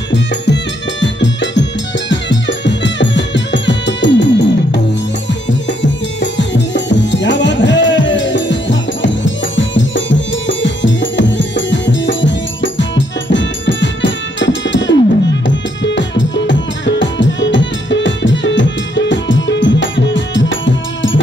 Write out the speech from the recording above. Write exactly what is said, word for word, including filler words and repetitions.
क्या बात है।